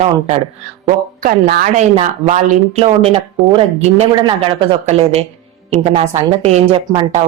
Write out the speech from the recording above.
ఉంటాడు. ఒక్క నాడైనా వాళ్ళ ఇంట్లో వండిన కూర గిన్నె కూడా నా గడప దొక్కలేదే. ఇంకా నా సంగతి ఏం చెప్పమంటావు?